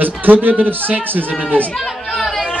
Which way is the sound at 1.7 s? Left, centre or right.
Centre.